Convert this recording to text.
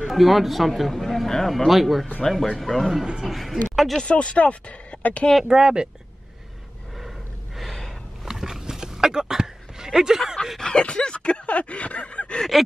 You onto something. Yeah, bro. Light work. Light work, bro. I'm just so stuffed. I can't grab it. I got it just got it.